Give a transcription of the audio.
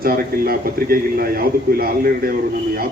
ಪ್ರಚಾರಕ್ಕಿಲ್ಲ, ಪತ್ರಿಕೆಗಿಲ್ಲ, ಯಾವುದಕ್ಕೂ ಇಲ್ಲ. ಆಲ್ರೆಡಿ ಅವರು ನಾನು ಯಾವ.